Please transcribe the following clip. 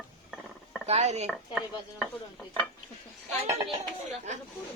काय रे? चारी बाजून फोडून ठेवते.